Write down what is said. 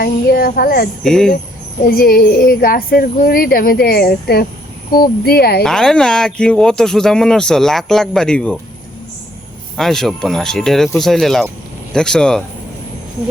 ভাঙ্গিয়া ফেলে। এই যে এই গাছের গুড়িটা মধ্যে একটা কূপ দিয়া। আরে না, কি অত সোজা মনে হচ্ছে, লাখ লাখ বাড়িব। আই সব বানাস, এটা কুচাইলে লাভ দেখছো।